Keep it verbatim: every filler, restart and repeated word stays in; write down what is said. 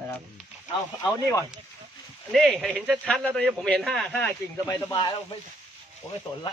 นะครับเอาเอานี่ก่อน นี่เห็นชัดๆแล้วตอนนี้ผมเห็นห้าห้ากิ่งสบายๆแล้วผมไม่ ผมไม่สนละ